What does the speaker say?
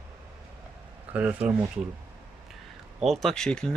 Kalorifer motoru. Altak şeklinde.